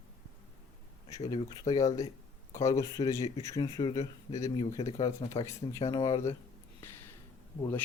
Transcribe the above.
Şöyle bir kutuda geldi. Kargo süreci 3 gün sürdü. Dediğim gibi kredi kartına taksit imkanı vardı. Burada.